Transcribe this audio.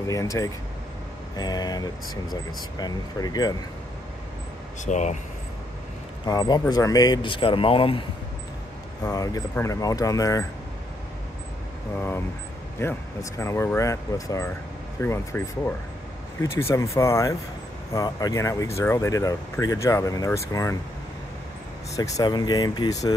The intake, and it seems like it's been pretty good. So bumpers are made, just got to mount them, get the permanent mount on there. Yeah, that's kind of where we're at with our 3134. 3275, again at week 0, they did a pretty good job. I mean, they were scoring 6-7 game pieces.